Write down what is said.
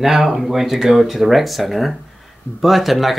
Now I'm going to go to the rec center, but I'm not